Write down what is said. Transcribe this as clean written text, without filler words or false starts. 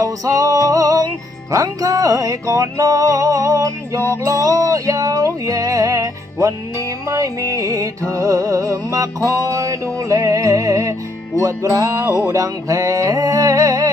สอง ครั้งเคยกอดนอนหยอกล้อเย้าแย่ วันนี้ไม่มีเธอมาคอยดูแล ปวดร้าวดังแผล